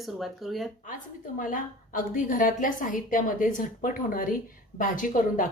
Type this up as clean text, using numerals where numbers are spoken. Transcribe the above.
सुरुवात करूयात. आज मी तुम्हाला अगदी घरातल्या साहित्यामध्ये झटपट होणारी भाजी करून दाखवणार.